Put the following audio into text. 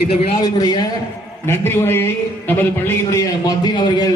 இந்த விழாவினுடைய நன்றி உரையை நமது பள்ளியினுடைய மத்திய அவர்கள்.